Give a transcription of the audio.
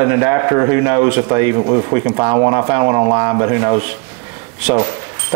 An adapter, who knows if we can find one. I found one online, but who knows. So.